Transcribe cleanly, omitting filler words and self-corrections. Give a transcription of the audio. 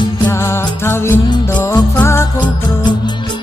จะทวินดอกฟ้าคงตรง